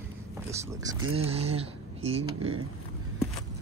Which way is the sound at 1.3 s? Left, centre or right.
Centre.